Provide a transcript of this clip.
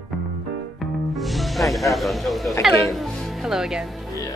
Hi, people. Again. Hello. Hello again.